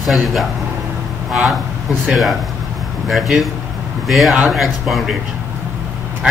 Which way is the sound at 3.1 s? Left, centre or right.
Centre.